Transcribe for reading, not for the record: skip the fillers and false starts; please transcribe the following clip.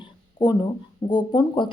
কোনো গোপন কথা।